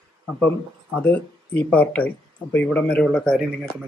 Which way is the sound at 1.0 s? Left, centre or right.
Centre.